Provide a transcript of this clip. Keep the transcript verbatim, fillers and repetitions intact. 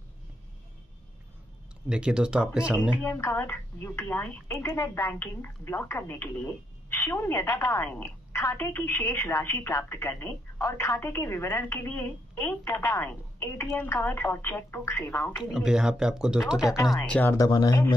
देखिए दोस्तों आपके सामने A T M card, U P I, internet banking block करने के लिए शून्य दबाएं। खाते की शेष राशि प्राप्त करने और खाते के विवरण के लिए एक दबाएं। A T M card और चेकबुक सेवाओं के लिए अब यहाँ पे आपको दोस्तों क्या करना है, चार दबाना है। मैं।